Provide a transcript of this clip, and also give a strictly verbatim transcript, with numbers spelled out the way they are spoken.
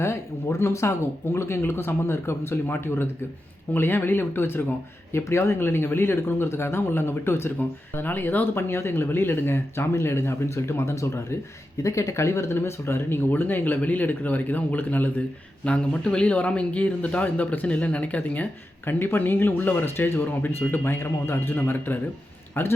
ஒரு நிமிஷம் ஆகும் உங்களுக்கும் எங்களுக்கும் சம்மந்தம் இருக்குது அப்படின்னு சொல்லி மாட்டி விடுறதுக்கு. உங்களை ஏன் வெளியில் விட்டு வச்சிருக்கோம்? எப்படியாவது எங்களை நீங்கள் வெளியில் எடுக்கணுங்கிறதுக்காக தான் உங்களை நாங்கள் விட்டு வச்சிருக்கோம். அதனால் ஏதாவது பண்ணியாவது எங்களை வெளியில் எடுங்க, ஜாமீனில் எடுங்க அப்படின்னு சொல்லிட்டு மதன் சொல்கிறாரு. இதை கேட்ட கலிவர்தனுமே சொல்கிறாரு, நீங்கள் ஒழுங்காக எங்களை வெளியில் எடுக்கிற வரைக்கும் தான் உங்களுக்கு நல்லது. நாங்கள் மட்டும் வெளியில் வராமல் இங்கேயே இருந்துட்டா எந்த பிரச்சனை இல்லைன்னு நினைக்காதீங்க, கண்டிப்பாக நீங்களும் உள்ளே வர ஸ்டேஜ் வரும் அப்படின்னு சொல்லிட்டு பயங்கரமாக வந்து அர்ஜுனை மிரட்டுறாரு. அர்ஜுன்.